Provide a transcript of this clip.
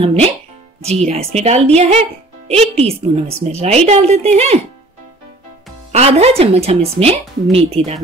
हमने जीरा इसमें डाल दिया है। 1 टीस्पून हम इसमें राई डाल देते हैं। आधा चम्मच हम इसमें मेथी दाना।